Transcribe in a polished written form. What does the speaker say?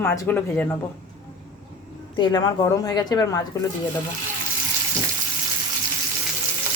মাছগুলো ভেজে নেবো। তেল আমার গরম হয়ে গেছে, এবার মাছগুলো দিয়ে দেবো।